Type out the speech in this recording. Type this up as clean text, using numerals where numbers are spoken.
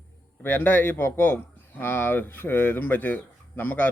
ഇപ്പോൾ എന്റെ ഈ പൊക്കവും ഇതും വെച്ച് നമുക്ക്.